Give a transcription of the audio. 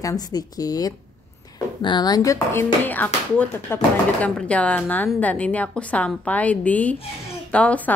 Sedikit. Nah, lanjut ini aku tetap melanjutkan perjalanan dan ini aku sampai di Tol.